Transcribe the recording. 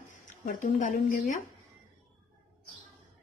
परतून घालून घेऊया.